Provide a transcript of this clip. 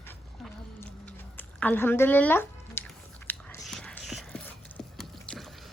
আলহামদুলিল্লাহ।